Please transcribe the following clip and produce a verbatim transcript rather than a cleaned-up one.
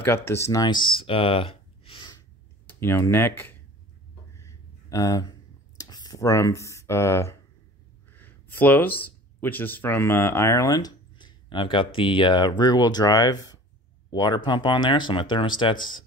Got this nice, uh, you know, neck uh, from uh, Flows, which is from uh, Ireland. And I've got the uh, rear wheel drive water pump on there, so my thermostat's